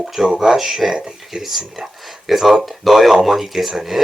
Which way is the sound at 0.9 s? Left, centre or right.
Right.